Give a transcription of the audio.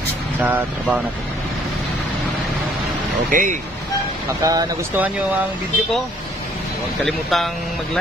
Sa trabaho natin. Okay. Baka nagustuhan nyo ang video ko, huwag kalimutang mag-like.